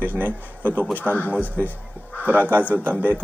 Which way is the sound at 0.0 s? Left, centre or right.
Right.